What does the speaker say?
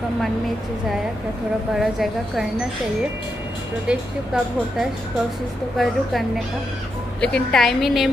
मन में ये चीज़ आया कि थोड़ा बड़ा जगह करना चाहिए, तो देखती हूँ कब होता है। कोशिश तो कर रही हूँ करने का, लेकिन टाइम ही नहीं।